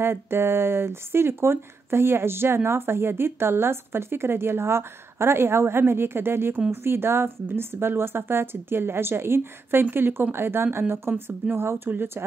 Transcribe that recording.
هاد السيليكون فهي عجانه، فهي ضد اللصق، فالفكرة ديالها رائعة وعملية كذلك مفيدة بالنسبة للوصفات ديال العجائن. فيمكن لكم أيضا انكم تصبنوها وتولوا.